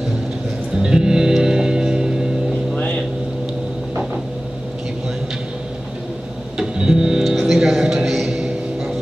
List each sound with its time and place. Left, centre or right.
0.7 s music: centre
6.8 s music: centre